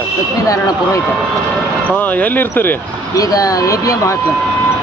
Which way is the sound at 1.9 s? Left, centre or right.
Left.